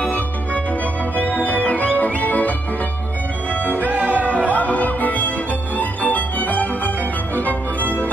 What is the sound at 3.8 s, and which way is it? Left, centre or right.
Music, right.